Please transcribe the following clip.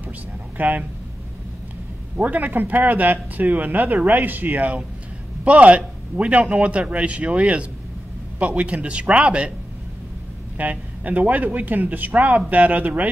Okay? We're going to compare that to another ratio, but we don't know what that ratio is, but we can describe it. Okay? And the way that we can describe that other